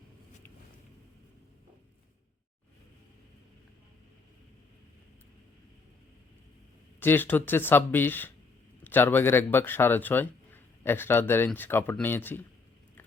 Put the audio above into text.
Chest হচ্ছে 26, 4 ভাগের 1 ভাগ 6.5, এক্সট্রা 1.5 ইঞ্চ কাপড় নিয়েছি।